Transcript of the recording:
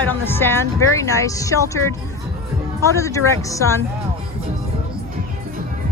On the sand, very nice, sheltered, out of the direct sun.